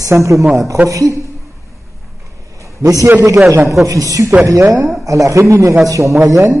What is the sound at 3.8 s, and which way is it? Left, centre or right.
A woman's voice, right.